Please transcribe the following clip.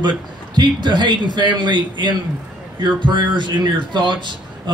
But keep the Haydon family in your prayers, in your thoughts.